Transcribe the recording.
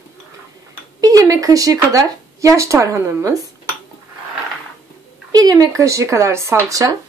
1 yemek kaşığı kadar yaş tarhanamız, 1 yemek kaşığı kadar salça.